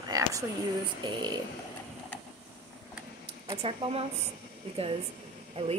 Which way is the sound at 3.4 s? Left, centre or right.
Centre.